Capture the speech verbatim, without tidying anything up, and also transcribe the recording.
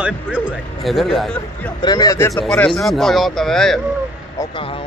É frio, velho. É verdade. Tremedeira tá parecendo a Toyota, velho. Olha o carrão.